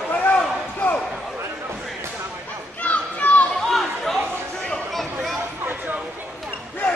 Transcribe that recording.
Let's go!